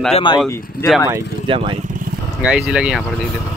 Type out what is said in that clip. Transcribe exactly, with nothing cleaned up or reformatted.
जय माई की, जय माई की, जय माई की। गाइस जी लगी यहाँ पर देख देखो।